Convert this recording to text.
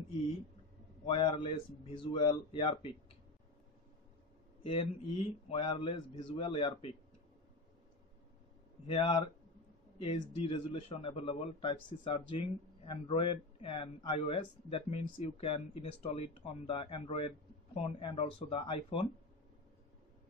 NE Wireless Visual Airpeak. NE Wireless Visual Airpeak. Here HD resolution available, Type-C charging, Android and iOS. That means you can install it on the Android phone and also the iPhone.